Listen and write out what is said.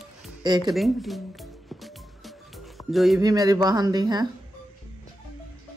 एक रिंग जो ये भी मेरी बहन दी है।